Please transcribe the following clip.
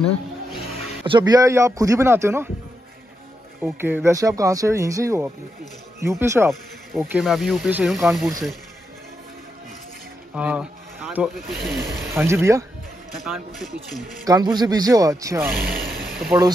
अच्छा भैया, ये आप खुद ही बनाते हो ना? ओके, वैसे आप कहाँ से हो? यहीं से ही हो आप? यूपी से आप? ओके, मैं अभी यूपी से ही हूँ, कानपुर से। हाँ तो हाँ जी भैया, मैं कानपुर से पीछे हूँ। कानपुर से पीछे हो? अच्छा, तो पड़ोस।